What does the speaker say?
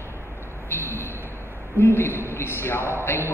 E um livro policial tem uma